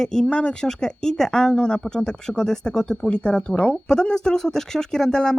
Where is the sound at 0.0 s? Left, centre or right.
Centre.